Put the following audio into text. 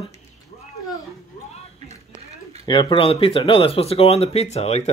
No. You got to put it on the pizza. No, that's supposed to go on the pizza like this.